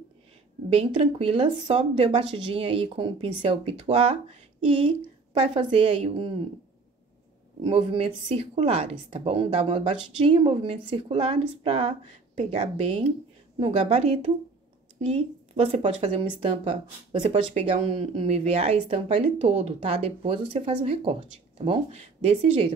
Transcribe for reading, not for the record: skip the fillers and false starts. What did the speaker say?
Bem tranquila, só deu batidinha aí com o pincel pituá e vai fazer aí um movimentos circulares, tá bom? Dá uma batidinha, movimentos circulares pra pegar bem no gabarito. E você pode fazer uma estampa, você pode pegar um EVA e estampar ele todo, tá? Depois você faz o recorte, tá bom? Desse jeito.